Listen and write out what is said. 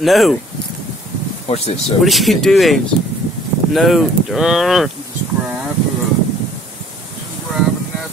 No. Watch this. So what are you doing? No. Just grab.